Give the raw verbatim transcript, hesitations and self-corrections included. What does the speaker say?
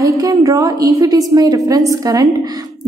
I can draw if it is my reference current.